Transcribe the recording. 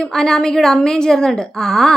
അനാമികയുടെ അമ്മയും ചേർന്നുണ്ട്. ആ.